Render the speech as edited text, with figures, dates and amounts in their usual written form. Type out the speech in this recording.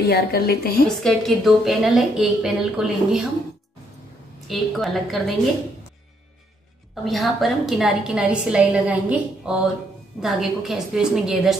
तैयार कर लेते हैं। स्कर्ट के दो पैनल है, एक पैनल को लेंगे हम, एक को अलग कर देंगे। अब यहाँ पर हम किनारी किनारी सिलाई लगाएंगे और धागे को खींचते हुए इसमें गेदर।